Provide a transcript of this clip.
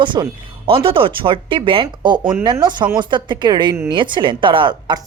বসুন। অন্তত 6টি ব্যাংক ও অন্যান্য সংস্থার থেকে ঋণ নিয়েছিলেন তারা। আর।